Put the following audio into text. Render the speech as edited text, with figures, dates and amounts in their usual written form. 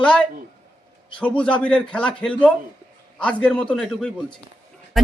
সবুজ আবিরের খেলা খেলবো। আজকের মতন এটুকুই বলছি।